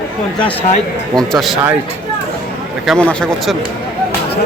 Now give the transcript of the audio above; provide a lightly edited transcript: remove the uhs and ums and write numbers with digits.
50-60। 50-60। কেমন আশা করছেন?